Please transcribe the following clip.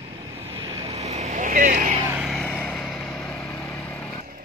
Oke.